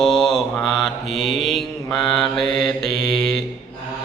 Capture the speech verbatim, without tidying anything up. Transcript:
หัตถิงมาเลติ